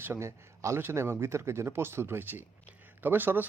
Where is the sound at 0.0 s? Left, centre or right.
Right.